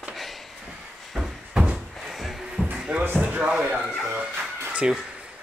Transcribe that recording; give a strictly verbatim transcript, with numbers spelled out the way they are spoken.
Wait, what's the draw weight on this bow? Two.